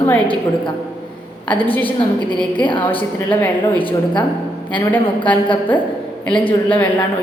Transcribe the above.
വഴറ്റി കൊടുക്കാം. അതിനുശേഷം നമുക്കിതിലേക്ക് ആവശ്യത്തിനുള്ള വെള്ളം ഒഴിച്ചു കൊടുക്കാം. ഞാനിവിടെ 3/4 കപ്പ് ഇളം ചൂടുള്ള വെള്ളമാണ്.